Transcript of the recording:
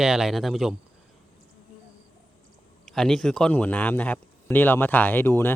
อะไรนะท่านผู้ชม อันนี้คือก้อนหัวน้ำนะครับวันนี้เรามาถ่ายให้ดูนะ